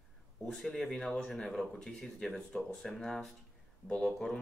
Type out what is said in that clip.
Úsilie vynaložené v roku 1918 bolo korunou.